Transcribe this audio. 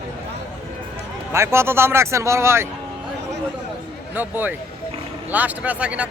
ভাই কত দাম রাখছেন বড় ভাই? 90। লাস্ট বেচা কিনা?